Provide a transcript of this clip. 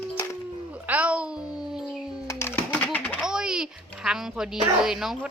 เอ้า บุ้มบุ้มโอ้ย พังพอดีเลยน้องพ